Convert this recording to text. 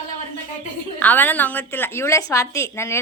ಅವನ ನಂಗೆ ಗೊತ್ತಿಲ್ಲ, ಇವಳೇ ಸ್ವಾತಿ. ನಾನು.